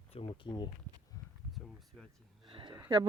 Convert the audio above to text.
Цьому кіні, цьому святі життя. Я.